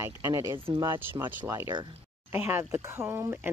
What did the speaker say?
And it is much, much lighter. I have the comb and